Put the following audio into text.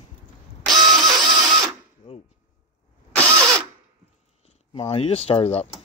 Oh. Come on, you just started up.